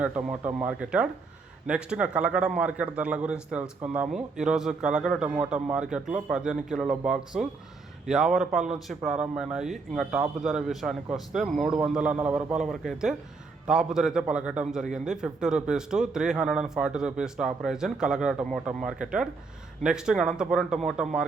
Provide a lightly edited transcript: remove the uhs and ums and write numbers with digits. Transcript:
Tomato market yard. Next ఇంకా Kalakada market ధరల గురించి తెలుసుకుందాము. ఈరోజు కలకడ టమోటా మార్కెట్లో 15 కిలోల బాక్సు 50 రూపాయల నుంచి ప్రారంభమైనాయి. ఇంకా టాప్ ధర విషయానికి వస్తే 340 రూపాయల వరకు అయితే టాప్ ధర అయితే పలకటం జరిగింది. ₹50 to ₹340 top price in Kalakada tomato market yard. Next ఇంకా అనంతపురం టమోటా మార్కెట్.